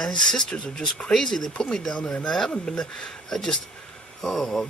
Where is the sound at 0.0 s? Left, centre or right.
Centre.